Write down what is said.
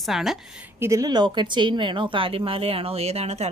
ആണ്. ഇതിൽ locket chain വേണോ താലിമാലയാണോ ഏതാണ്?